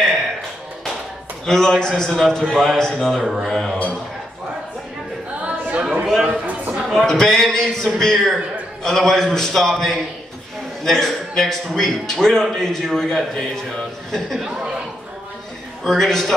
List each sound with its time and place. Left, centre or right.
1.4 s a man's voice: centre
5.4 s music: right
6.0 s a sound: centre
7.1 s a man's voice: centre
15.8 s a man's voice: centre